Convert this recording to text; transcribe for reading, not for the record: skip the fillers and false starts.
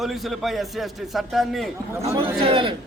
పోలీసులపై SC ST చట్టాన్ని.